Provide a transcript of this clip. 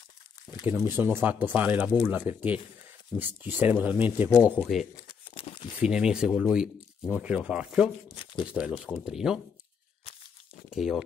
perché non mi sono fatto fare la bolla perché ci serve talmente poco che il fine mese con lui non ce lo faccio. Questo è lo scontrino che io ho.